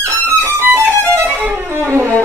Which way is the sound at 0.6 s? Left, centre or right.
Right.